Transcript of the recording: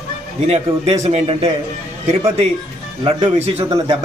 దీని యొక్క ఉద్దేశం ఏంటంటే తిరుపతి లడ్డు విశిష్టతను దెబ్బ.